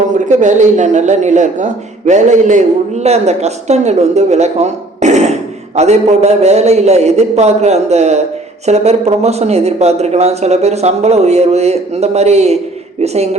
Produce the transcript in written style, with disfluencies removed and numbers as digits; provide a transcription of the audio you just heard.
உங்களுக்கு வேலையில் நல்ல நிலை இருக்கும். வேலையில் உள்ள அந்த கஷ்டங்கள் வந்து விலகும். அதே போல் வேலையில் எதிர்பார்க்குற அந்த சில பேர் ப்ரொமோஷன் எதிர்பார்த்துருக்கலாம், சில பேர் சம்பள உயர்வு, இந்த மாதிரி விஷயங்கள்.